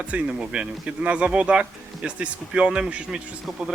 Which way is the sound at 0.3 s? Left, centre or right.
Centre.